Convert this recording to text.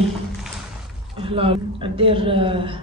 لا دير.